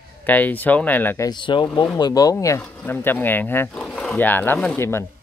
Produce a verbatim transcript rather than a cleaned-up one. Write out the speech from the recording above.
Cây số này là cây số bốn mươi bốn nha, năm trăm ngàn ha. Già lắm anh chị mình.